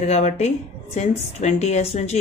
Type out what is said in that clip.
కాబట్టి since 20 years నుంచి.